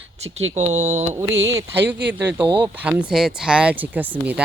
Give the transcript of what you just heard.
지키고 우리 다육이들도 밤새 잘 지켰습니다.